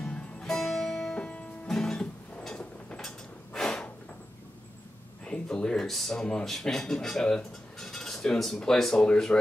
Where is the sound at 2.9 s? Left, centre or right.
Centre.